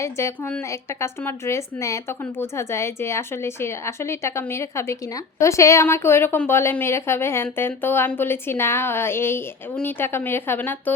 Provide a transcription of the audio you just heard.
যখন একটা customer dress নেয় তখন বোঝা যায় যে আসলে সে আসলেই টাকা মেরে খাবে কিনা। তো সে আমাকে ওইরকম বলে মেরে খাবে হ্যান ত্যান। তো আমি বলেছি না, এই উনি টাকা মেরে খাবে না। তো।